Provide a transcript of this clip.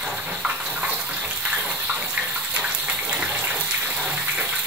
(no speech)